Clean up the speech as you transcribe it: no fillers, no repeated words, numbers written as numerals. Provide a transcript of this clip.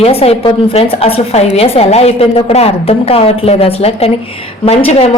Years అయిపోతుంది friends. అసలు 5 years ఎలా అయిపోయిందో కూడా అర్థం కావట్లేదు అసలు. కానీ మంచి.